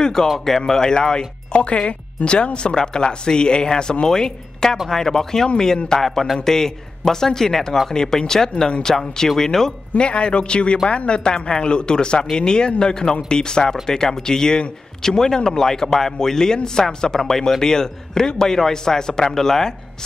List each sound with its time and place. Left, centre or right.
0.0 s speech: centre
6.0 s speech: centre
9.9 s speech: left; by 19.7 s centre